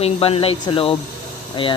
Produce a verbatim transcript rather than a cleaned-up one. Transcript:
Wing van light sa loob. Ayan.